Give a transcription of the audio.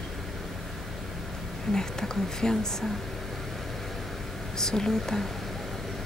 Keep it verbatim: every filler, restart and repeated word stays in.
En esta confianza absoluta.